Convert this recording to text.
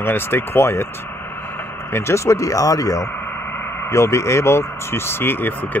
I'm going to stay quiet, and just with the audio, you'll be able to see if we could.